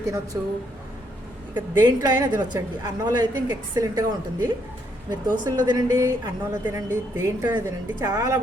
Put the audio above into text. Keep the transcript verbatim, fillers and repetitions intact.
తినొచ్చు, ఇక దేంట్లో అయినా తినొచ్చండి. అన్నంలో అయితే ఇంక ఎక్సలెంట్గా ఉంటుంది. మీరు దోశల్లో తినండి, అన్నంలో తినండి, దేంట్లోనే తినండి, చాలా.